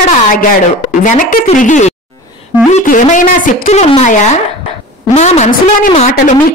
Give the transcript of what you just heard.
ఆగాడు. వెనక్కి తిరిగి, మీకేమైనా శక్తులున్నాయా? నా మనసులోని మాటలు మీకు